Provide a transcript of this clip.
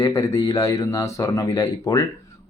പരിധിയിലായിരുന്ന സ്വർണ്ണവില ഇപ്പോൾ.